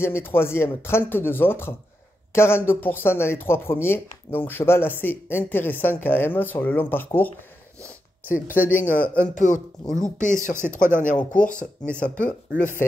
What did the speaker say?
Et troisième, 32 autres. 42% dans les trois premiers. Donc cheval assez intéressant quand même sur le long parcours. C'est peut-être bien un peu loupé sur ces trois dernières courses, mais ça peut le faire.